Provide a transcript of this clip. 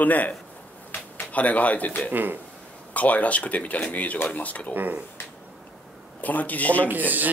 ね、羽が生えてて、可愛らしくてみたいなイメージがありますけど、子泣きじじいみたいな。